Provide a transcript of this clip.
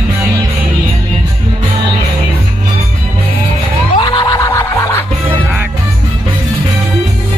(no speech)